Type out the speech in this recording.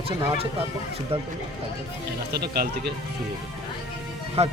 আছে না আছে, তারপর সিদ্ধান্ত নিয়ে তারপর। রাস্তাটা কাল থেকে শুরু হবে। হ্যাঁ।